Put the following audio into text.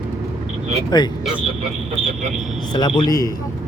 เอ้ย สระบุรี